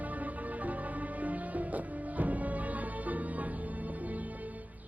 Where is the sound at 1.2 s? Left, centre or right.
Right.